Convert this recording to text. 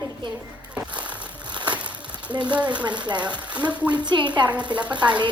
ഇരിക്കാണ്. ഇതെന്തോ നിങ്ങൾക്ക് മനസ്സിലായോ? നമ്മൾ കുളിച്ച് കഴിഞ്ഞിട്ട് ഇറങ്ങത്തില്ല, അപ്പൊ തലയിൽ.